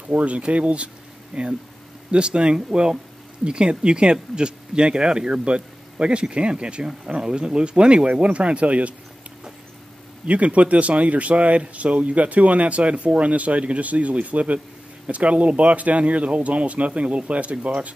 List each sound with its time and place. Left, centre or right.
0.1 s speech: right
1.3 s speech: right
10.2 s speech: right